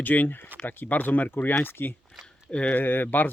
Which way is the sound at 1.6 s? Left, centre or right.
Left.